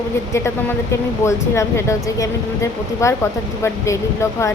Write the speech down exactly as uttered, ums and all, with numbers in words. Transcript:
যেটা তোমাদেরকে আমি বলছিলাম সেটা হচ্ছে কি, আমি তোমাদের প্রতিবার কথা দিই, but daily blog হয়।